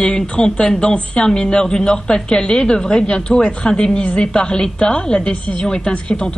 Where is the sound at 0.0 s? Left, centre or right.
Centre.